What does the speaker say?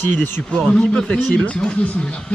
Des supports un petit peu flexibles.